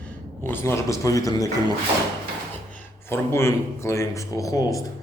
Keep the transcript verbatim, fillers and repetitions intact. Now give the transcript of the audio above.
Ось наш безповітряник, ми фарбуємо, клеїмо склохолст.